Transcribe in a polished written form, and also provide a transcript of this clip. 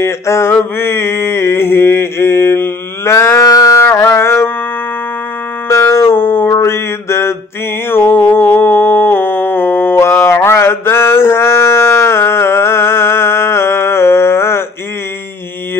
أبيه إلا عن موعدة وعدها.